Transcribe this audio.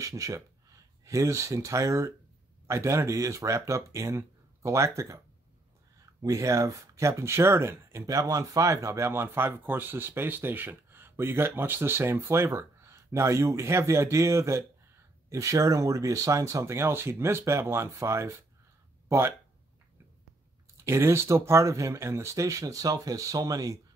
Relationship. His entire identity is wrapped up in Galactica. We have Captain Sheridan in Babylon 5. Now, Babylon 5, of course, is a space station, but you got much the same flavor. Now, you have the idea that if Sheridan were to be assigned something else, he'd miss Babylon 5, but it is still part of him, and the station itself has so many